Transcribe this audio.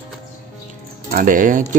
Để trước.